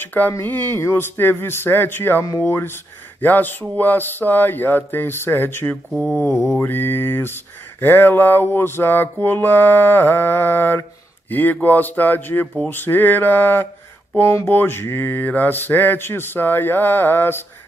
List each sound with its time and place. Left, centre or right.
0.0 s speech: left
6.3 s mantra: centre
6.6 s speech: left